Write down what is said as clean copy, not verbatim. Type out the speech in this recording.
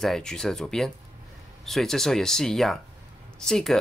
在橘色左边，所以这时候也是一样，这个。